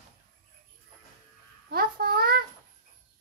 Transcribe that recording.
Wafa.